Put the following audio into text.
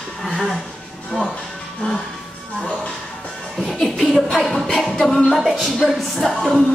If Peter Piper pecked them, I bet you really stuck them.